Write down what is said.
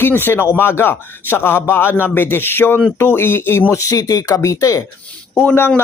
15 na umaga sa kahabaan ng Medesyon 2E, Imus City, Cavite. Unang